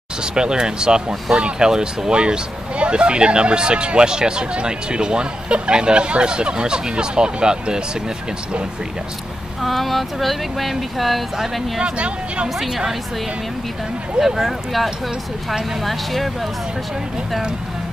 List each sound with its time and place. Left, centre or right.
0.2 s speech: right
9.6 s speech: centre
11.8 s speech: right
14.2 s speech: centre